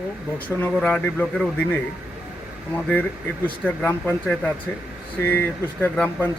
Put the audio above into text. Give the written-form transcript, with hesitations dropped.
Boxanagar RD ব্লকের অধীনে আমাদের 21টা গ্রাম পঞ্চায়েত আছে। সেই 21টা গ্রাম পঞ্চায়েত।